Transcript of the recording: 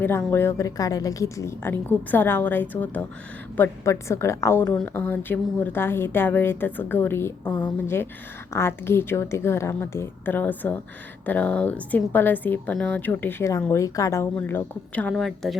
रांगोळी वगैरे काढायला घेतली आणि खूप सारं आवरायचं होतं. पटपट सगळं आवरून जे मुहूर्त आहे त्यावेळेतच गौरी म्हणजे आत घ्यायचे होते घरामध्ये. तर असं तर सिंपल अशी पण छोटीशी रांगोळी काढावं म्हटलं, खूप छान वाटतं.